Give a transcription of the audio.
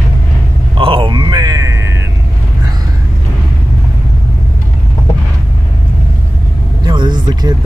Oh man. Yo, this is the kid.